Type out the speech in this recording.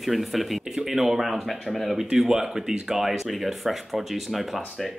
If you're in the Philippines, if you're in or around Metro Manila, we do work with these guys. Really good, fresh produce, no plastic.